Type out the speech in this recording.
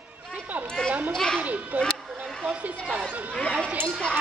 SIPAM telah menghadiri perhimpunan Korsispa di UiTM.